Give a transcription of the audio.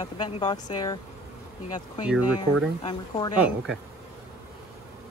Got the Benton box there. You got the queen You're there. recording? I'm recording. Oh, okay.